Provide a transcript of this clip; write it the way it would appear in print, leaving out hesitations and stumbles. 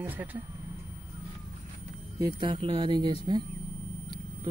Set एक ताक लगा देंगे इसमें।